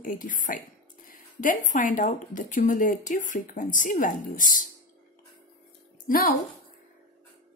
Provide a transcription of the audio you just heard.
85. Then find out the cumulative frequency values. Now,